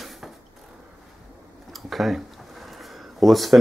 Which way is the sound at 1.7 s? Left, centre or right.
Centre.